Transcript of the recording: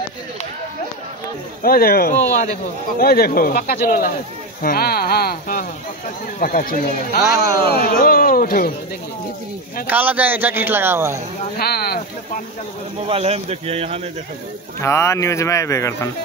ओ देखो, ओ वहाँ देखो, ओ देखो, पक्का चुल वाला है। हाँ हाँ हाँ, पक्का चुल वाला। हाँ, ओ उठो, काला जैकेट लगा हुआ है। हाँ, मोबाइल है, देखिए यहाँ नहीं देखा। हाँ, न्यूज में आबे करतन।